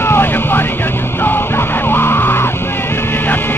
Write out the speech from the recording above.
On your body and your soul. Everyone!